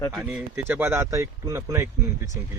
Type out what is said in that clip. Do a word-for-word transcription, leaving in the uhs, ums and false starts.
आणि त्याच्या बाद आता एक पुन्हा पुन्हा एक ड्रेसिंग केली.